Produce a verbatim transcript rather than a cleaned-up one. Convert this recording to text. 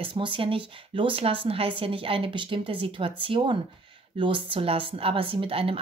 Es muss ja nicht, loslassen heißt ja nicht, eine bestimmte Situation loszulassen, aber sie mit einem